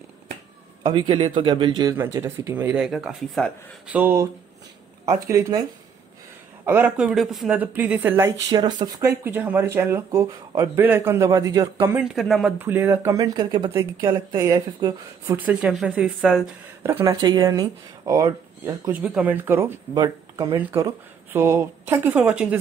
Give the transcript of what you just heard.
अभी के लिए तो Gabriel Jesus Manchester city में ही रहेगा काफ़ी साल। सो आज के लिए इतना ही। अगर आपको वीडियो पसंद आए तो प्लीज़ इसे लाइक, शेयर और सब्सक्राइब कीजिए हमारे चैनल को, और बेल आइकन दबा दीजिए और कमेंट करना मत भूलिएगा। कमेंट करके बताइए कि क्या लगता है AIFF को फुटसल चैंपियनशिप इस साल रखना चाहिए या नहीं, और यार कुछ भी कमेंट करो, बट कमेंट करो। So thank you for watching this.